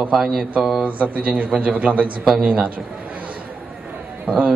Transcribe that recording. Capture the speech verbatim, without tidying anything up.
Fajnie, to za tydzień już będzie wyglądać zupełnie inaczej.